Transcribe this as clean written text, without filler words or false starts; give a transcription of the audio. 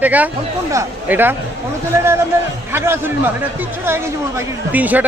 টাকা? কোনটা? এটা? হলুদ এটা আপনার খাগড়াছড়ির মাল, এটা 300 টাকা কেজি পড়বে পাইকারি। 300।